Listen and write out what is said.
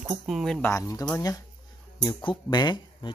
Khúc nguyên bản các bác nhé, nhiều khúc bé.